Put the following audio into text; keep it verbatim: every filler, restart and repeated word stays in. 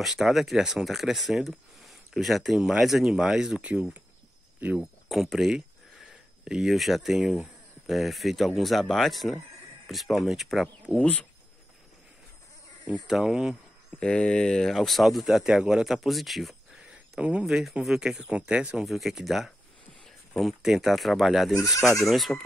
Gostar da criação, está crescendo. Eu já tenho mais animais do que eu, eu comprei. E eu já tenho é, feito alguns abates, né? Principalmente para uso. Então, é, o saldo até agora está positivo. Então vamos ver, vamos ver o que é que acontece, vamos ver o que é que dá. Vamos tentar trabalhar dentro dos padrões para